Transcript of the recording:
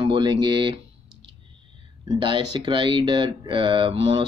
बोलेंगे डाइसेक्राइड,